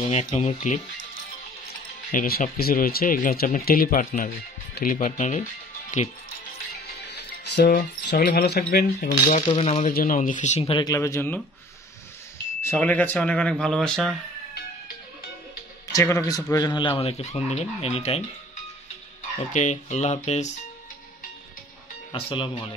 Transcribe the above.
এবং 1 নম্বর ক্লিপ, এটা সব কিছু রয়েছে। এগুলো হচ্ছে আপনার টেলিপার্টনারের ক্লিপ। সো সকলে ভালো থাকবেন এবং দোয়া করবেন আমাদের জন্য, আমাদের ফিশিং ফাইটার ক্লাবের জন্য। সকলের কাছে অনেক অনেক ভালোবাসা। যে কোনো কিছু প্রয়োজন হলে আমাদেরকে ফোন দেবেন এনি টাইম। ওকে, আল্লাহ হাফেজ, আসসালামু আলাইকুম।